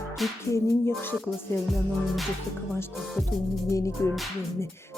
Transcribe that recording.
Türkiye'nin yakışıklı sevilen oyuncusu Kıvanç Tatlıtuğ'un yeni görüntülerini.